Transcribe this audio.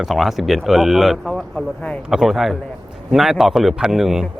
1,250 เยนเออเลิศ เขาลดให้ เอาเขาลดให้ คนแรก น่ายต่อเขาเหลือ1,100